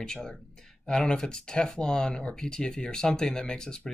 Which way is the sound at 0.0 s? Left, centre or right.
Centre.